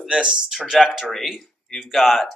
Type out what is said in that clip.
This trajectory, you've got